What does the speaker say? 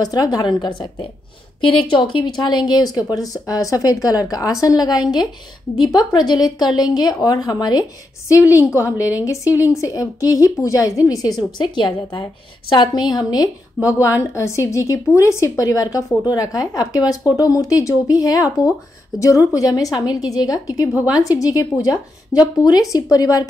वस्त्र आप धारण कर सकते हैं। फिर एक चौकी बिछा लेंगे, उसके ऊपर सफ़ेद कलर का आसन लगाएंगे, दीपक प्रज्वलित कर लेंगे और हमारे शिवलिंग को हम ले लेंगे। शिवलिंग से की ही पूजा इस दिन विशेष रूप से किया जाता है। साथ में ही हमने भगवान शिव जी की पूरे शिव परिवार का फोटो रखा है। आपके पास फोटो मूर्ति जो भी है आप वो जरूर पूजा में शामिल कीजिएगा, क्योंकि भगवान शिव जी की पूजा जब पूरे शिव परिवार